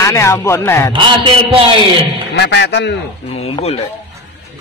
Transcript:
Aneh Ambon net. Hasil poin. Mepeten ngumpul lek.